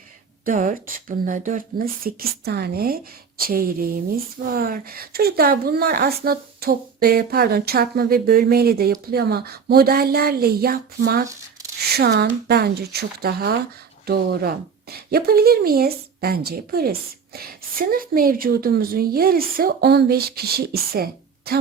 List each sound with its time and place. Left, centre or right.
0.4 s a woman's voice: right